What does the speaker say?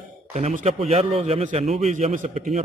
Tenemos que apoyarlos, llámese Anubis, llámese Pequeño.